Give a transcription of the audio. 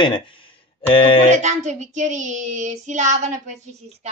Bene. Oppure tanto i bicchieri si lavano e poi ci si scaldano.